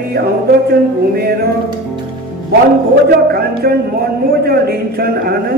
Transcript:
आउँदछन् घुमेर, वनभोज खान्छन् मनमोज लिन्छन् आनन्द।